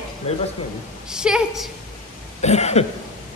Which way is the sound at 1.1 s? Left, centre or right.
Centre.